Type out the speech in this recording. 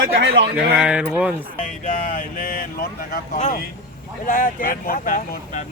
จะให้ลอง ยังไงลุงอ้น ไม่ได้เล่นรถนะครับตอนนี้ เวลาเจ๊ แบตหมดแบตหมดแบต